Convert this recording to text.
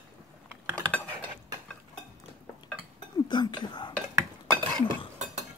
Dank je wel. Nog.